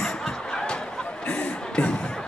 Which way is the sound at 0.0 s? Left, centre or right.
Centre.